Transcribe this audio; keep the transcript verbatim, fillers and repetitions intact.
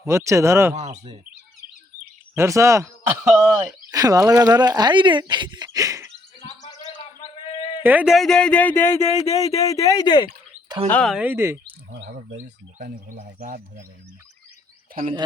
হচ্ছে ধরো, ধরছ ভালো করে ধরো। এই রে, এই দে, এই দে, এই দে, এই দে, এই দে, এই দে, এই দে, এই দে, হ্যাঁ এই দে। আমার হাতত বেরিয়েছিল কানে খোলা হাত ধরা। থামেন।